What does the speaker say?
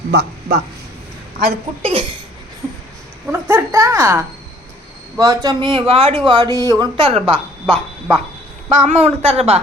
பா பா. அது குட்டி உனக்கு தரட்டா? பாச்சாமி வாடி வாடி, உனக்கு தர்ற. பா பா பா பா, அம்மா உனக்கு தர்ற. பா.